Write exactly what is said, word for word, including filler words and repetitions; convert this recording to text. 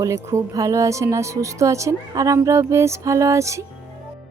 খুব ভালো আছেন আর সুস্থ আছেন, আর আমরাও বেশ ভালো আছি।